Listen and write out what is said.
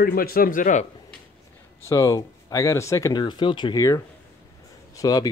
Pretty much sums it up. So I got a secondary filter here, so I'll be